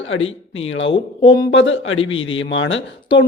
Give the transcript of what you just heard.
അടി നീളവും 9 അടി വീതിയുമാണ്.